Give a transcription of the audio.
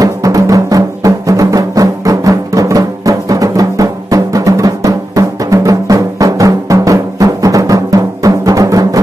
(no speech)